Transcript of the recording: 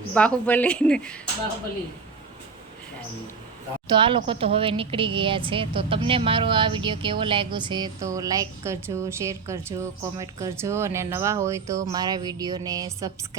બાહુબલી. બાહુબલી. તો આ લોકો તો હવે નીકળી ગયા છે. તો તમને મારો આ વિડીયો કેવો લાગ્યો છે તો લાઈક કરજો, શેર કરજો, કોમેન્ટ કરજો અને નવા હોય તો મારા વિડીયોને સબસ્ક્રાઈબ.